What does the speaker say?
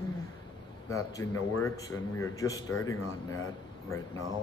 That's in the works, and we are just starting on that right now.